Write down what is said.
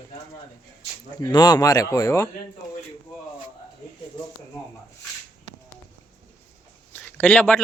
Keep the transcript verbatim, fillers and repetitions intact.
નો મારે કોઈ હો. કેટલા બાટલા?